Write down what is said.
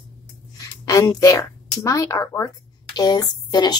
And there, my artwork is finished.